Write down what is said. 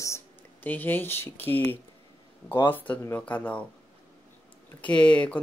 Tem gente que gosta do meu canal. Porque quando